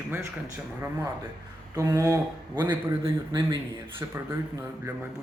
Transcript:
Мешканцям громади. Тому вони передають не мені, це передають для майбутнього.